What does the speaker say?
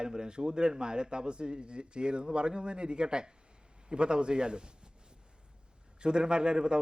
പറയാം, ശൂദ്രന്മാരെ തപസ് ചെയ്യരുതെന്ന് പറഞ്ഞു തന്നെ ഇരിക്കട്ടെ, ഇപ്പോൾ തപസ് ചെയ്യാലോ. ശൂദ്രന്മാരെല്ലാവരും ഇപ്പോൾ തപസ്.